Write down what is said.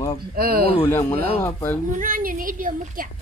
เออ บ่รู้เรื่องมันแล้วครับ ไป หนูนอนอยู่นี่เดียวเมื่อกี้